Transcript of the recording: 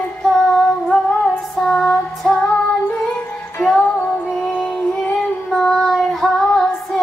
The words are turning, you'll be in my heart.